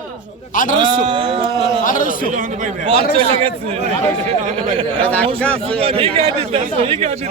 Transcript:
1800, 1800। বল চলে গেছে।